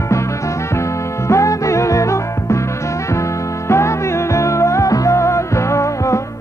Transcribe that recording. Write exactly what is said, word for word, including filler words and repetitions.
Spare me a little, spare me a little of your love.